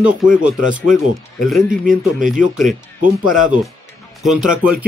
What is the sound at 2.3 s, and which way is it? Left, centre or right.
Speech, centre.